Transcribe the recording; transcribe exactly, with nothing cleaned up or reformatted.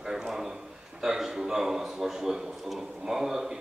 Карманов. Также туда у нас вошло это установка малой.